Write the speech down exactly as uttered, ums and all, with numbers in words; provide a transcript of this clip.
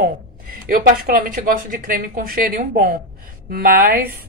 Eu particularmente gosto de creme com cheirinho bom, mas